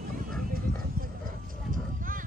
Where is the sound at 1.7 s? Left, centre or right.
Right.